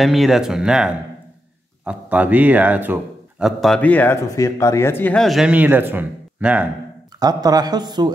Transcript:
جميلة. نعم. الطبيعة في قريتها جميلة. نعم. أطرح السؤال.